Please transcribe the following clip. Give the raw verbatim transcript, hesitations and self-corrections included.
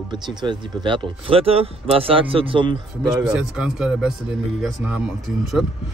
Beziehungsweise die Bewertung. Fritte, was sagst du zum Für mich bis jetzt ganz klar der Beste, den wir gegessen haben auf diesem Trip.